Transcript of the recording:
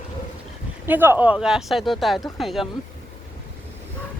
Ninh gorngv orqc gaax, sai duqv daaih duqv haic gaax.